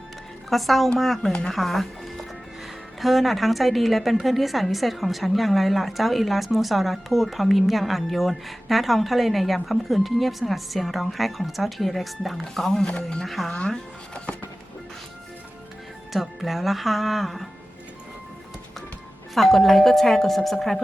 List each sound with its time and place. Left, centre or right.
0.5 s a woman's voice: centre
1.3 s speech: centre
1.5 s a woman's voice: centre
12.8 s speech: centre
13.2 s a woman's voice: centre
13.5 s speech: centre
16.1 s a woman's voice: centre
19.3 s a woman's voice: centre